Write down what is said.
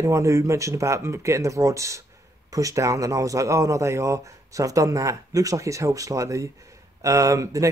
Anyone who mentioned about getting the rods pushed down, and I was like, oh no, they are. So I've done that. Looks like it's helped slightly. The next